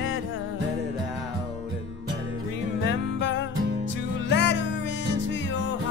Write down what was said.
Let it out and let it in. Remember to let her into your heart.